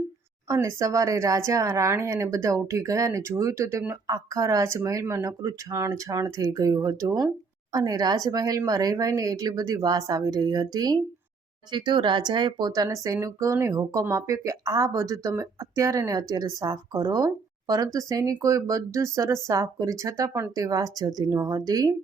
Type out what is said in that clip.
અને સવારે રાજા, રાણી અને બધા ઉઠી ગયા અને જોયું તો તેમનું આખા રાજમહેલમાં નકરું છાણ છાણ થઈ ગયું હતું અને રાજમહેલમાં રહેવાયની એટલી બધી વાસ આવી રહી હતી. પછી તો રાજાએ પોતાના સૈનિકોને હુકમ આપ્યો કે આ બધું તમે અત્યારે ને અત્યારે સાફ કરો. પરંતુ સૈનિકોએ બધું સરસ સાફ કરી છતાં પણ તે વાસ જતી ન હતી.